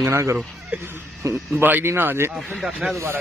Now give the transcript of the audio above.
ना करो, बाई ना आ जाए। आपने डरना है दोबारा।